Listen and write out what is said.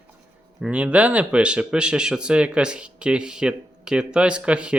Ніде не пише, пише, що це якась китайська.